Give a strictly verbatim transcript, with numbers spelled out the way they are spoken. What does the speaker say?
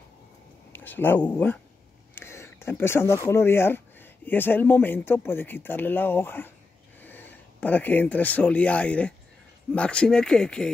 Esa es la uva. Está empezando a colorear y ese es el momento, puede quitarle la hoja para que entre sol y aire. Máxime que, que.